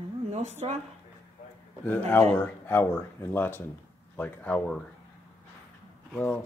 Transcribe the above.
Nostra? Our in Latin, like our. Well,